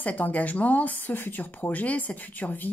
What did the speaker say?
Cet engagement, ce futur projet, cette future vie.